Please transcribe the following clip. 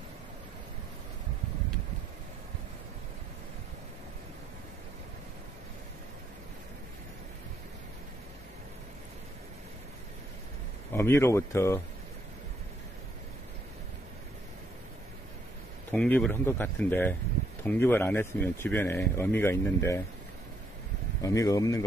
어미로부터 독립을 한 것 같은데, 독립을 안 했으면 주변에 어미가 있는데 어미가 없는 것.